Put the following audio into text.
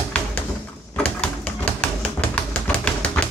(no speech)